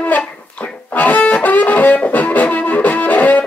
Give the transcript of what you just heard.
(no speech)